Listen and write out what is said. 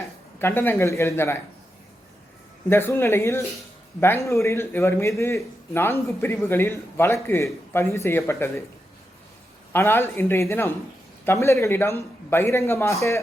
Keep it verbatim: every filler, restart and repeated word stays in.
கண்டனங்கள் எழுந்தன. இந்த சூழ்நிலையில் பெங்களூரில் இவர் மீது நான்கு பிரிவுகளில் வழக்கு பதிவு செய்யப்பட்டது. ஆனால் இன்றைய தினம் தமிழர்களிடம் பகிரங்கமாக.